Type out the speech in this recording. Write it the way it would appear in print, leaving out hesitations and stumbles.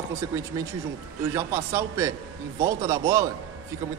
Consequentemente junto. Eu já passar o pé em volta da bola, fica muito